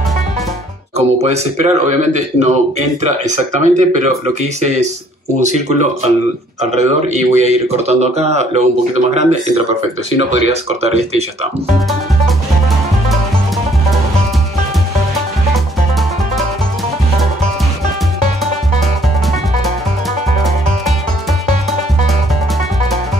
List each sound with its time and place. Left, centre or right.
0.9 s a man's voice: centre